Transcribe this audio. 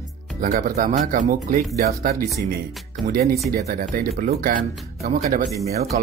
Langkah pertama, kamu klik daftar di sini. Kemudian isi data-data yang diperlukan. Kamu akan dapat email kalau